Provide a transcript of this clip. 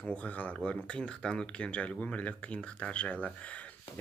Оқиғалар, олардың қиындықтан өткен жайлы, өмірлік қиындықтар жайлы.